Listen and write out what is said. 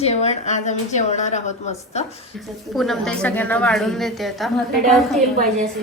जेवण आज आम्ही जेवणार आहोत मस्त. पूनमताई सगळ्यांना वाढून देते आता. तेल पाहिजे असेल.